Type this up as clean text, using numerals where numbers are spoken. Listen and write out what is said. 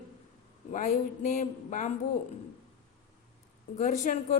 वायूने बांबू घर्षण करून.